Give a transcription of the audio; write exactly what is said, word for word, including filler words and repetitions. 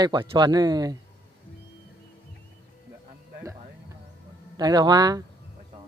Quả tròn này đang ra hoa.